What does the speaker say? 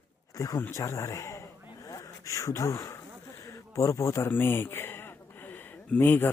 দেখুন চারধারে শুধু পর্বত আর মেঘ, মেঘ আর।